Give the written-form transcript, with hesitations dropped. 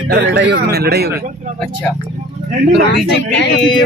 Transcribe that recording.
लड़ाई होगी, लड़ाई होगी। अच्छा, तो बीजेपी के।